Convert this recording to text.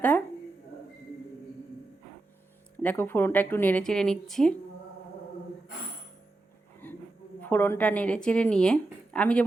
দেখো ফোড়নটা একটু নেড়ে চেড়ে নিচ্ছি। ফোড়নটা নেড়ে চেড়ে নিয়ে আমি যে